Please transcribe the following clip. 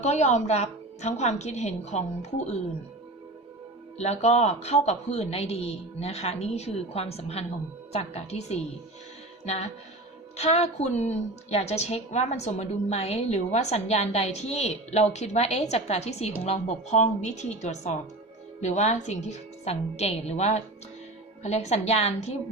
ก็ยอมรับทั้งความคิดเห็นของผู้อื่น แล้วก็เข้ากับผู้อื่นได้ดีนะคะ นี่คือความสัมพันธ์ของจักระที่ 4 นะ ถ้าคุณอยากจะเช็คว่ามันสมดุลไหม หรือว่าสัญญาณใดที่เราคิดว่าเอ๊ะจักระที่ 4 ของเราบกพร่องวิธีตรวจสอบ หรือว่าสิ่งที่สังเกตหรือว่า เขาเรียกสัญญาณที่